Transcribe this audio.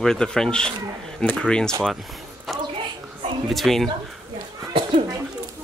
Where the French and the Koreans fought between.